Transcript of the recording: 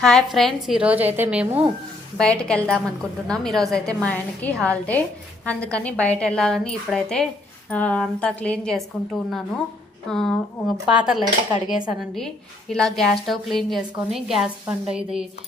Hi friends, ఈరోజు అయితే మేము బయటకు వెళ్దాం అనుకుంటున్నాం. ఈరోజు అయితే మా ఆయనకి హాలిడే, అందుకని బయట వెళ్ళాలని ఇప్పుడైతే అంతా క్లీన్ చేసుకుంటూ ఉన్నాను. పాత్రలు అయితే కడిగేసానండి. ఇలా gas stove clean చేసుకొని గ్యాస్ బండ ఇది.